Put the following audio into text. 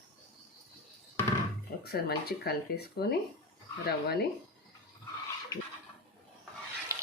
ఒకసారి మంచిగా కలిపేసుకొని రవ్వని.